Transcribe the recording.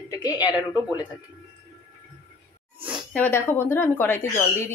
এটাকে অ্যারারুটও বলে থাকি। এবার দেখো বন্ধুরা, আমি কড়াইতে জল দিয়ে।